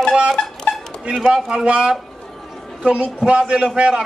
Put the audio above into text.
Il va falloir que mu croiser le fer.